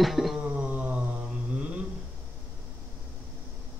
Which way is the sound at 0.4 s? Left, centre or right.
Centre.